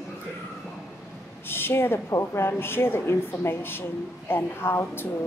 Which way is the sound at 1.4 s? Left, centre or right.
Left.